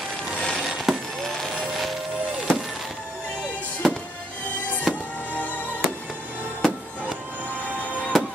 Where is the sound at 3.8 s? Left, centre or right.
Centre.